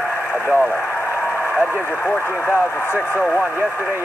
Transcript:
A dollar. That gives you 14,601. Yesterday,